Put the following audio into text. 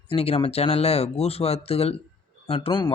இன்றைக்கி நம்ம சேனலில் கூஸ் வாத்துகள் மற்றும்.